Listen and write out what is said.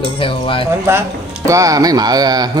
Theo vai. Có mấy mợ.